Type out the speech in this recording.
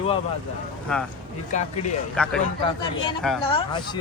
हिरवा भाजा. ही काकडी आहे. काकडी. पण काकडी आहे. हा.